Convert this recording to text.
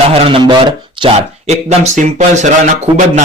ઉદાહરણ નંબર 4, એકદમ સિમ્પલ, સરળ અને ખૂબ જ.